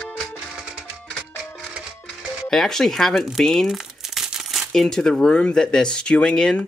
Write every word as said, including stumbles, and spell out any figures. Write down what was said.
I actually haven't been into the room that they're stewing in.